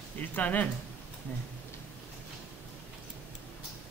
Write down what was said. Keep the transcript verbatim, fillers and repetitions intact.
일단은 네.